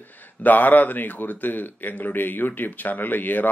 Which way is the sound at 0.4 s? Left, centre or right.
Left.